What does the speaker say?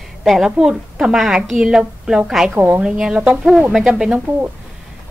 แต่เราพูดทำมาหากินเราขายของอะไรเงี้ยเราต้องพูดมันจำเป็นต้องพูด